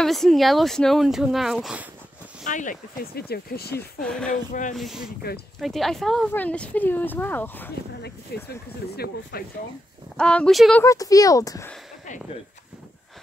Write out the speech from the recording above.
Never seen yellow snow until now. I like the first video because she's falling over and it's really good. I fell over in this video as well. Yeah, but I like the first one because of the snowball fight. We should go across the field. Okay. Good.